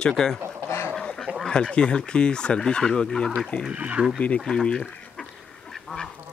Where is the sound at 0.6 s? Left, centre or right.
Left.